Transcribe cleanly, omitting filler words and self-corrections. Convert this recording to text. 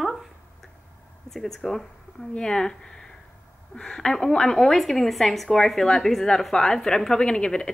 That's a good score. Oh, yeah. I'm always giving the same score, I feel like, because it's out of 5, but I'm probably going to give it a